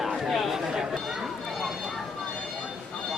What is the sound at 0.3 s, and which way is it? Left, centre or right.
Chatter, centre.